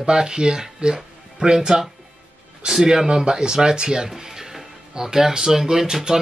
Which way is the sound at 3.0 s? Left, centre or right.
Centre.